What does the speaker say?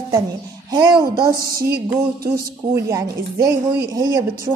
التانية، how does she go to school؟ يعني إزاي هي بتروح.